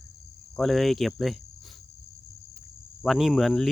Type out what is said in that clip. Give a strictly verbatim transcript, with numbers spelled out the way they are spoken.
ก็เลยเก็บเลย วันนี้เหมือน